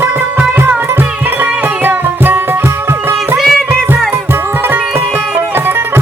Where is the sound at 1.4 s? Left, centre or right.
Right.